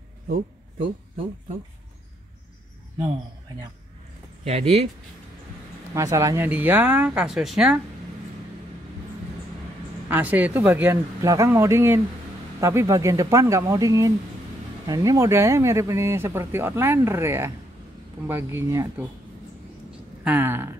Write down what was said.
Tuh, tuh, tuh, tuh. No, banyak. Jadi masalahnya dia kasusnya AC itu bagian belakang mau dingin, tapi bagian depan nggak mau dingin. Nah, ini modelnya mirip ini seperti Outlander ya, pembaginya tuh. Nah,